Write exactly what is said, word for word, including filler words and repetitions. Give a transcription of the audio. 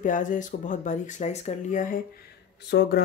प्याज है, इसको बहुत बारीक स्लाइस कर लिया है। सौ ग्राम।